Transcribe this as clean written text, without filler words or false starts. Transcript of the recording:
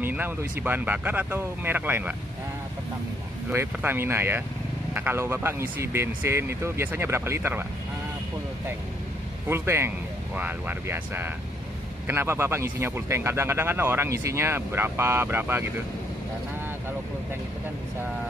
Pertamina untuk isi bahan bakar atau merek lain, Pak? Ya, Pertamina. Lebih Pertamina ya. Nah, kalau Bapak ngisi bensin itu biasanya berapa liter, Pak? Full tank. Full tank. Wah, luar biasa. Kenapa Bapak ngisinya full tank? Kadang-kadang kan orang ngisinya berapa-berapa gitu. Karena kalau full tank itu kan bisa